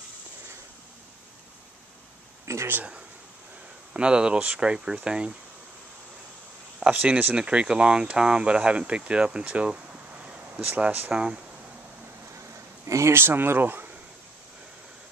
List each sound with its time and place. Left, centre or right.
2.4 s a sound: right
3.9 s speech: centre
6.8 s speech: right
7.3 s speech: centre
11.1 s speech: centre
12.8 s speech: right
13.1 s speech: right